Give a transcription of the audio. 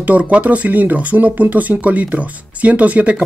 Motor 4 cilindros, 1.5 litros, 107 caballos.